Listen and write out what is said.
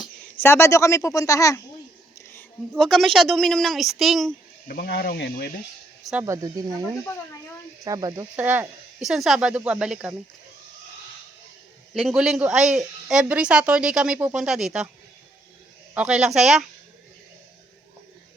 Sabado kami pupunta ha. Huwag ka masyado uminom ng sting. Ano bang araw ngayon? Huwebes? Sabado din ngayon. Sabado. Sa isang Sabado pabalik kami. Linggo-linggo ay every Saturday kami pupunta dito. Okay lang saya?